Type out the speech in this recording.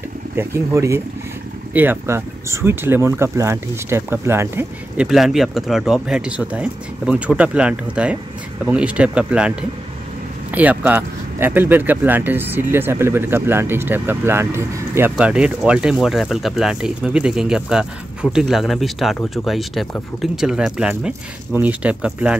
Packing हो रही है। ये आपका स्वीट लेमन का प्लांट है, इस टाइप का प्लांट है। ये प्लांट भी आपका थोड़ा डॉप वैराइटीज होता है एवं छोटा प्लांट होता है एवं इस टाइप का प्लांट है। ये आपका एप्पल बेड का प्लांट है, seedless Apple bed का प्लांट है, इस टाइप का प्लांट है। ये आपका red all time water apple का प्लांट है। इसमें भी देखेंगे आपका फ्रूटिंग लगना भी स्टार्ट हो चुका है। इस टाइप का फ्रूटिंग चल रहा है प्लांट में एवं इस टाइप का प्लांट।